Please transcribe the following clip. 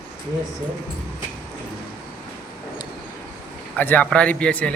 ભેંસ છે. આ જાફરાની ભેંસ છે.